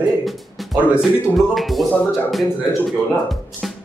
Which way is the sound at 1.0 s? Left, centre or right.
Centre.